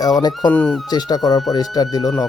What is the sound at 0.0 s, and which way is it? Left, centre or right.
Speech, left.